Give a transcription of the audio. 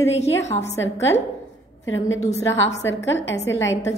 देखिए half circle, फिर हमने दूसरा हाफ सर्कल, ऐसे लाइन तक।